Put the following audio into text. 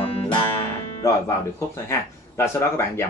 La, rồi vào điệp khúc thôi ha. Rồi sau đó các bạn giảm.